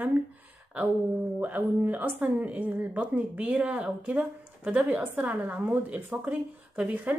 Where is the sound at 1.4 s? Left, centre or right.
Right.